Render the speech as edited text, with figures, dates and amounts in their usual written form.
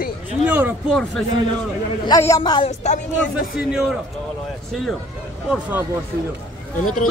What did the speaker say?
Señora, porfa, señora. La he llamado, está viniendo. Porfa, señora. Señor, por favor, señor. El otro.